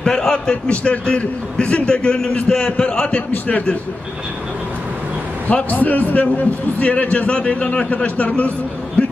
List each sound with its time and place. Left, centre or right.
0.0 s a man's voice: centre; by 3.7 s left
5.5 s a man's voice: left
9.0 s a sound: left